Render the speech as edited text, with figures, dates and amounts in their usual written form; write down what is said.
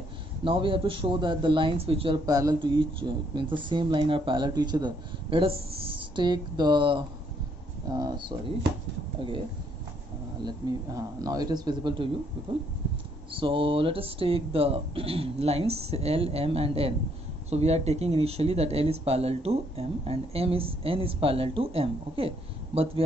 Now we have to show that the lines which are parallel to each, means the same line are parallel to each other. Let us take the now it is visible to you people. So let us take the lines L, M and N. So we are taking initially that L is parallel to M and N is parallel to M. Okay, but we